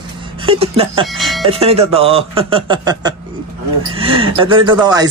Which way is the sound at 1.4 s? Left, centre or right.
Centre.